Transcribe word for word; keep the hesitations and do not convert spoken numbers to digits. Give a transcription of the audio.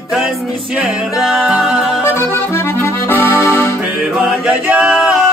Es mi sierra, pero ay, ay, ay.